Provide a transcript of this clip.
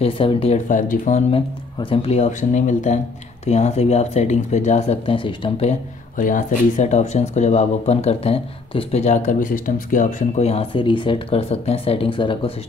A78 5G phone में, और simply option नहीं मिलता है। तो यहाँ से भी आप सेटिंग्स पे जा सकते हैं सिस्टम पे, और यहाँ से रीसेट ऑप्शंस को जब आप ओपन करते हैं तो इस पर जाकर भी सिस्टम्स के ऑप्शन को यहाँ से रीसेट कर सकते हैं, सेटिंग्स वगैरह को।